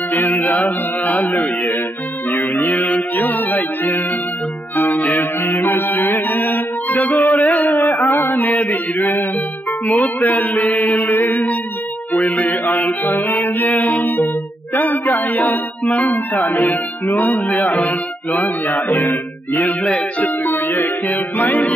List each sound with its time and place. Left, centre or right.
0.1 s mantra: left
2.4 s music: left
7.4 s mantra: left
9.8 s chant: left
11.1 s music: left
15.9 s chant: left
17.8 s music: left
19.8 s music: centre
20.2 s music: left